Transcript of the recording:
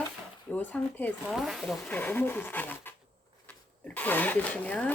이 상태에서 이렇게 오므리세요. 이렇게 오므리시면.